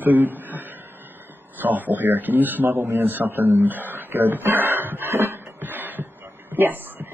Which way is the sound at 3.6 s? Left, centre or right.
Right.